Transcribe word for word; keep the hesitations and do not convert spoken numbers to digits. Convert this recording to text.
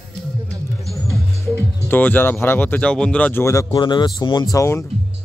তো যারা ভাড়া করতে চাও বন্ধুরা, যোগাযোগ করে নেবে সুমন সাউন্ড।